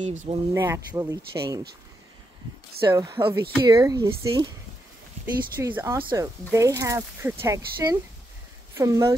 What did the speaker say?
Leaves will naturally change. So over here, you see, these trees also, they have protection from most.